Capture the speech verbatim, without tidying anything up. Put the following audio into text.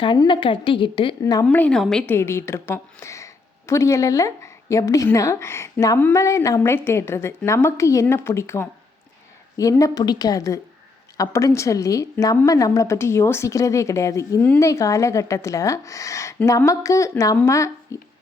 கண்ணை கட்டிக்கிட்டு நம்மளை நாமே தேடிட்டு இருப்போம். புரியலைல்ல? எப்படின்னா நம்மளை நாமளே தேடுறது, நமக்கு என்ன பிடிக்கும் என்ன பிடிக்காது அப்படின்னு சொல்லி நம்ம நம்மளை பற்றி யோசிக்கிறதே கிடையாது. இந்த காலகட்டத்தில் நமக்கு நம்ம.